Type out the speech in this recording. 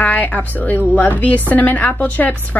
I absolutely love these cinnamon apple chips.